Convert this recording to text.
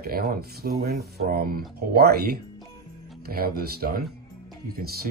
Alan flew in from Hawaii to have this done. You can see